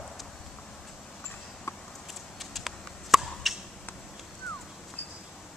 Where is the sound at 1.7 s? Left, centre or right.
Left.